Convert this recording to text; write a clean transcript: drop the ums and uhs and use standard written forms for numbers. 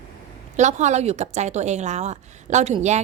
แล้วพอเราอยู่กับใจตัวเองแล้วอะเราถึงแยก